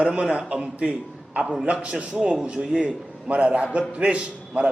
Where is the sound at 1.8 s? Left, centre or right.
Right.